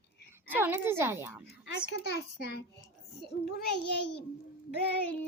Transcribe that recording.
Sonra da Zerya anlat. Arkadaşlar, buraya böyle.